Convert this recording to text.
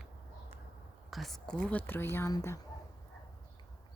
Казкова троянда.